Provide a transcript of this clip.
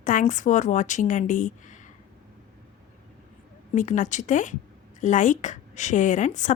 Thanks for watching అండి. మీకు నచ్చితే like, share and.